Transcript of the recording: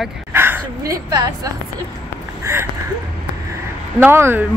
Je voulais pas sortir. Non.